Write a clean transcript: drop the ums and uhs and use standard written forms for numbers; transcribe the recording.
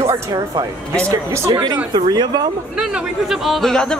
You are terrifying. You're scared. You're getting 3 of them? No, no, we picked up all of them. We got them